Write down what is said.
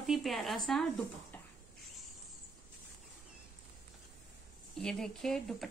ही प्यारा सा दुपट्टा, ये देखिए दुपट्टा।